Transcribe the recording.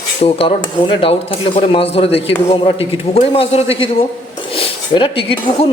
তো কারোর মনে ডাউট থাকলে পরে মাছ ধরে দেখিয়ে দেবো আমরা, টিকিট পুকুরেই মাছ ধরে দেখিয়ে দেবো। এটা টিকিট পুকুর।